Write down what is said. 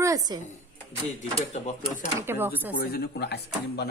রয়েছে। জি, ডিপে একটা বক্স রয়েছে। একটা বক্স আছে। প্রয়োজনীয় কোনো আইসক্রিম।